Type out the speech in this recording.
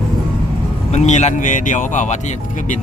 มันมีรันเวย์เดียวเปล่าวะที่เครื่องบิน